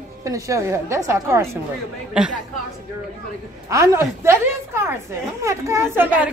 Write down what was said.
Finna show you. That's how Carson looks. Baby, got Carson, girl. You better go. I know that is Carson. I'm gonna have to call somebody.